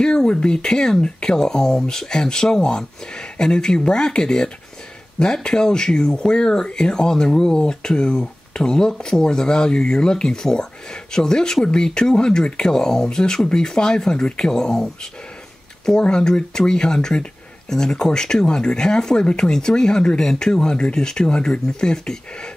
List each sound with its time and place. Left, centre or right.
0.0 s speech: left
16.0 s speech: centre